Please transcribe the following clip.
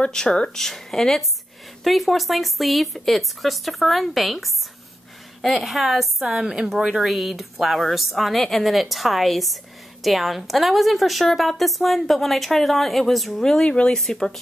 Church, and it's 3/4 length sleeve. It's Christopher and Banks, and it has some embroidered flowers on it, and then it ties down. And I wasn't for sure about this one, but when I tried it on, it was really, really super cute.